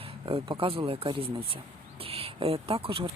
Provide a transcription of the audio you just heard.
Показувала, яка різниця. Також.